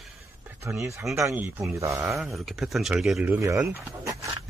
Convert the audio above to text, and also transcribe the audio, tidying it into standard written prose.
패턴이 상당히 이쁩니다. 이렇게 패턴 절개를 넣으면.